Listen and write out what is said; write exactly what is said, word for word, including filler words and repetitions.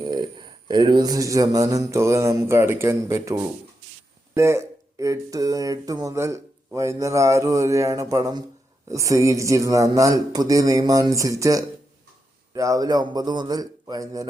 എഴുപത് ശതമാനം തുക നമുക്ക് അടയ്ക്കാൻ പറ്റുള്ളൂ. എട്ട് എട്ട് മുതൽ വൈകുന്നേരം ആറ് വരെയാണ് പണം സ്വീകരിച്ചിരുന്നത്. എന്നാൽ പുതിയ നിയമം അനുസരിച്ച് രാവിലെ ഒമ്പത് മുതൽ വൈകുന്നേരം.